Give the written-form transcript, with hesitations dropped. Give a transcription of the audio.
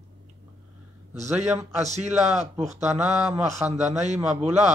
زه یم اصیله پښتنه مخندنۍ مبوله.